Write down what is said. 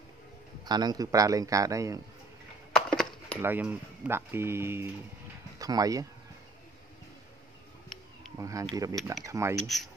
អាហ្នឹងគឺប្រើលេងកើតហើយ។ឥឡូវខ្ញុំដាក់ពីថ្មីបង្ហាញពីរបៀបដាក់ថ្មី។